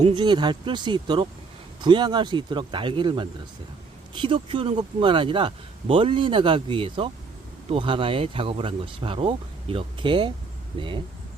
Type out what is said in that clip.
공중에 잘 뜰 수 있도록, 부양할 수 있도록 날개를 만들었어요. 키도 키우는 것뿐만 아니라 멀리 나가기 위해서 또 하나의 작업을 한 것이 바로 이렇게, 네,